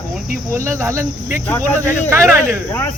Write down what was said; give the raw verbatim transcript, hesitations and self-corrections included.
तोंडी बोलणं झालं आणि लेखी बोलणं झालं, काय राहिलं? या.